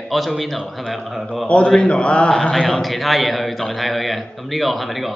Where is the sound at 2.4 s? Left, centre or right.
Centre.